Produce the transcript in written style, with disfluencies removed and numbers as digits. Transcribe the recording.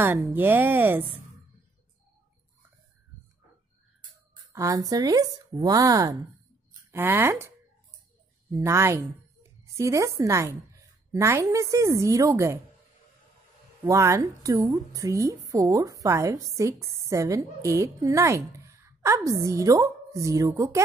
Yes. Answer is 1 and 9. See this 9. 9 में से 0 गए। 1 2 3 4 5 6 7 8 9। अब 0 0 को।